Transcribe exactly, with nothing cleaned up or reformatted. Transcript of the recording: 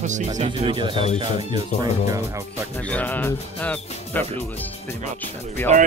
I need you to get a headshot and get a screenshot on how effective you are. Uh, uh, purple Lewis, pretty much. And we are.